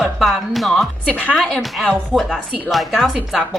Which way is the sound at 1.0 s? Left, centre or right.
Left.